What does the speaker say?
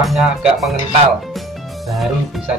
Agak mengental baru bisa.